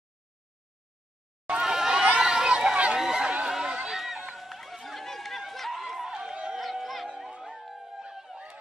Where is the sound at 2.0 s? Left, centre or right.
Centre.